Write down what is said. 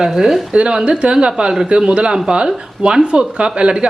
இதில் வந்து தேங்காய் பால் இருக்குது, முதலாம் பால் 1/4 கப் இல்லாட்டிக்கு.